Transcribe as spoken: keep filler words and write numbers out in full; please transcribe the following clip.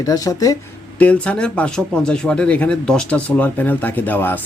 এটার সাথে টেলসানের পাঁচশো পঞ্চাশ ওয়াটের এখানে দশটা সোলার প্যানেল তাকে দেওয়া আছে।